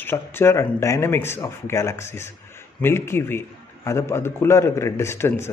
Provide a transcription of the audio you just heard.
Structure and dynamics of galaxies, Milky Way, அதுக்குள்ளே இருக்கிற distances.